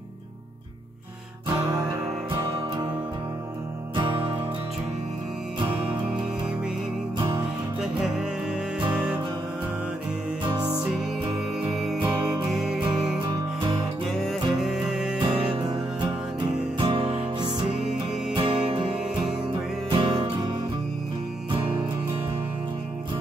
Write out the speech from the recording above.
I've been dreaming, the heaven is singing, yeah, heaven is singing with me.